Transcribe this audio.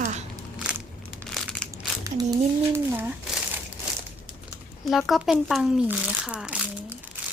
อันนี้นิ่มๆนะ แล้วก็เป็นปังหมีค่ะ อันนี้